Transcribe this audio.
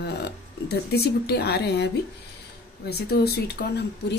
देसी भुट्टे आ रहे हैं अभी। वैसे तो स्वीट कॉर्न हम पूरी।